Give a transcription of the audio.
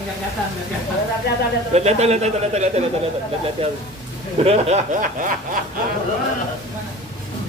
Lihat.